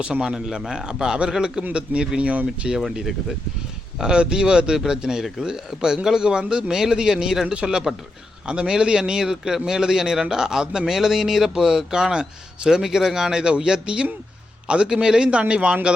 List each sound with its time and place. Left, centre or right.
0.0 s a man's voice: right
1.7 s a man's voice: right
2.7 s a man's voice: centre
15.3 s a man's voice: right